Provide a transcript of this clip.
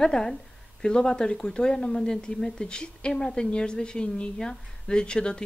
Ngadalë, fillova të rikujtoja në mendjen time të gjithë emrat e njerëzve që i njihja dhe që do t'i.